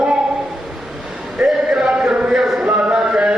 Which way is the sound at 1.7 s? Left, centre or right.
Right.